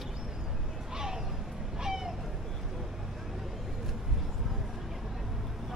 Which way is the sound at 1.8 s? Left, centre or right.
Centre.